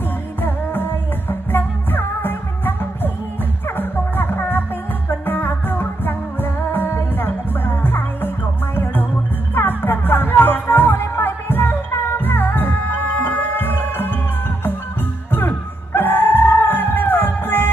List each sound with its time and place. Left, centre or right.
0.4 s music: left
9.5 s music: left
15.3 s music: left